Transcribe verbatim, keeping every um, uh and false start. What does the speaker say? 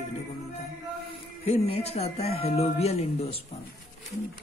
देखने को मिलता है। फिर नेक्स्ट आता है हेलोबियल एंडोस्पर्म।